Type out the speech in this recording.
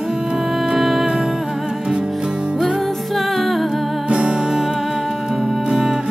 Will fly.